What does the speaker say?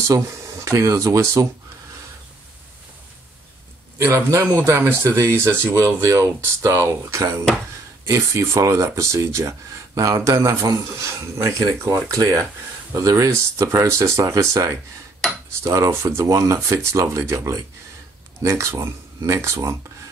Whistle, clean it as a whistle. You'll have no more damage to these as you will the old style cone if you follow that procedure. Now, I don't know if I'm making it quite clear, but there is the process, like I say. Start off with the one that fits lovely jubbly. Next one, next one.